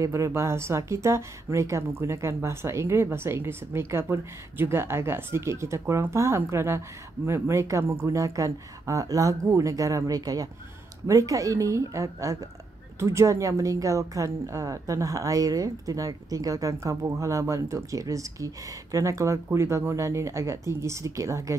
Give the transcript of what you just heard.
Berbahasa kita, mereka menggunakan bahasa Inggeris. Bahasa Inggeris mereka pun juga agak sedikit kita kurang faham kerana mereka menggunakan lagu negara mereka ya. Mereka ini tujuannya meninggalkan tanah air ya, tinggalkan kampung halaman untuk mencari rezeki. Kerana kalau kuli bangunan ini agak tinggi sedikitlah gaji.